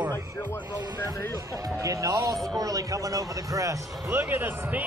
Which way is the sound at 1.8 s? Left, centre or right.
Right.